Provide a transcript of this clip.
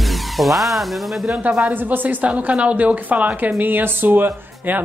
Olá, meu nome é Adriano Tavares e você está no canal Deu O Que Falar, que é minha, sua, é a